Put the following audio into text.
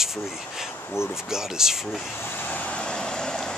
Free. Word of God is free.